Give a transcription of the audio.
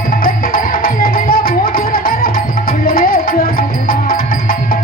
வெட்டுற மலையில போகிற நேரம் உள்ளரே.